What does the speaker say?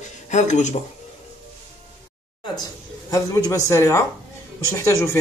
هذه الوجبة. هذه الوجبة السريعة واش نحتاجو فيها؟